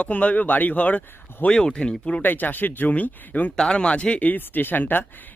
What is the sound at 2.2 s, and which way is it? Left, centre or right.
Speech, left.